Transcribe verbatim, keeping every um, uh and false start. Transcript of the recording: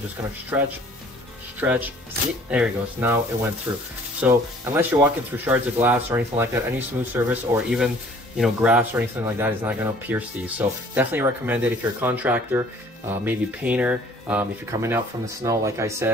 Just gonna stretch, stretch, see, there it goes. Now it went through. So unless you're walking through shards of glass or anything like that, any smooth surface or even, you know, grass or anything like that is not gonna pierce these. So definitely recommend it if you're a contractor, uh, maybe painter, um, if you're coming out from the snow, like I said.